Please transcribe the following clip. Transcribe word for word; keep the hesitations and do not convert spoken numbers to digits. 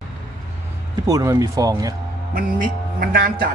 พี่ปูทำไมมีฟองเงี้ย มันมีมันนานจัด